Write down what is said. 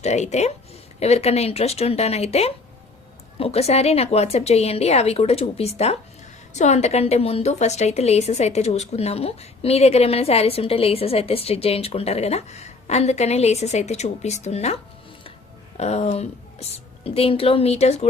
అయితే ఎవరికైనా ఇంట్రెస్ట్ ఉంటానైతే ఒకసారి నాకు వాట్సాప్ చేయండి, అవి కూడా చూపిస్తా. సో అంతకంటే ముందు ఫస్ట్ అయితే లేసెస్ అయితే చూసుకుందాము. మీ దగ్గర ఏమైనా శారీస్ ఉంటే లేసెస్ అయితే స్టిచ్ చేయించుకుంటారు కదా, అందుకనే లేసెస్ అయితే చూపిస్తున్నా. దీంట్లో మీటర్స్ కూడా.